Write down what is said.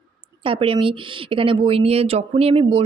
তারপরে আমি এখানে বই নিয়ে যখনই আমি।